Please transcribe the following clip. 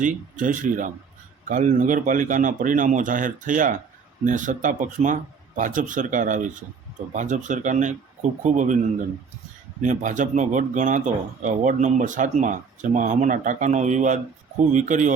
જય શ્રી રામ. કાલ નગરપાલિકાના પરિણામો જાહેર થયા ને સત્તા પક્ષમાં ભાજપ સરકાર આવી છે, તો ભાજપ સરકારને ખૂબ ખૂબ અભિનંદન. ને ભાજપનો ગઢ ગણાતો વોર્ડ નંબર 7માં, જેમાં હમણાં ટાંકાનો વિવાદ ખૂબ વિકર્યો.